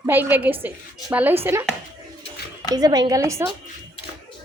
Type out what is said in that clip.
ভাইঙ্গা গেছে, ভালো হয়েছে না? এই যে ভাইঙ্গা লইছো।